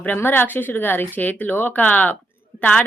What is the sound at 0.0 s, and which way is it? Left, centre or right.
A woman's voice, left.